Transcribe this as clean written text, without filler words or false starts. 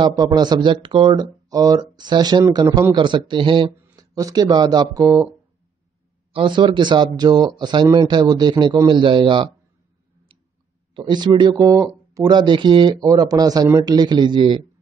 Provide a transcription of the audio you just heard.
आप अपना subject code और सेशन कंफर्म कर सकते हैं। उसके बाद आपको आंसर के साथ जो असाइनमेंट है वो देखने को मिल जाएगा। तो इस वीडियो को पूरा देखिए और अपना असाइनमेंट लिख लीजिए।